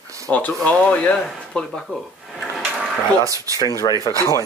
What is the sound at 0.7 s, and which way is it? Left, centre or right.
Speech, centre.